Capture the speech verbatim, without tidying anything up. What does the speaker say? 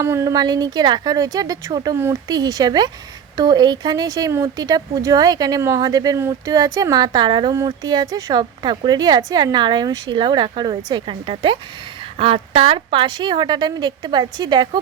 মুন্ডমালিনীকে রাখা রয়েছে একটা ছোট মূর্তি হিসেবে। তো এইখানে সেই মূর্তিটা পুজো হয়। এখানে মহাদেবের মূর্তিও আছে, মা তারারও মূর্তি আছে, সব ঠাকুরেরই আছে, আর নারায়ণ শিলাও রাখা রয়েছে এখানটাতে। আর তার পাশেই হঠাৎ আমি দেখতে পাচ্ছি, দেখো।